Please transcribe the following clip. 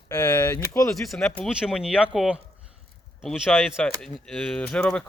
ніколи звідси не получимо ніякого, получається, жировика.